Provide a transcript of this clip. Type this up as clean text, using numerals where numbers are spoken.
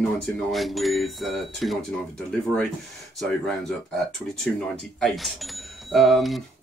99 with 2.99 for delivery, so it rounds up at 22.98.